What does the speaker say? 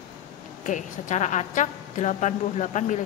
Oke, secara acak 88